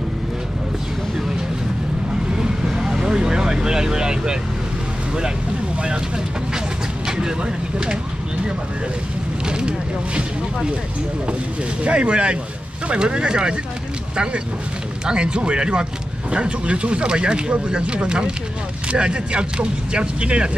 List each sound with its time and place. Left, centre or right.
2.3 s vehicle: right
2.7 s vehicle: centre
7.1 s speech: centre
9.5 s speech: right
11.8 s speech: right